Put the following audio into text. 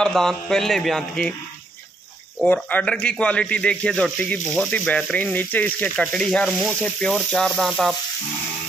दांत पहले ब्यांत की। और अडर की क्वालिटी देखिए झोटी की, बहुत ही बेहतरीन। नीचे इसके कटड़ी है और मुंह से प्योर चार दांत आप।